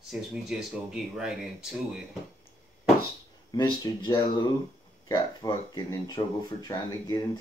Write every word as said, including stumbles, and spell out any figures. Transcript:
Since we just gonna get right into it. Mister Jello got fucking in trouble for trying to get into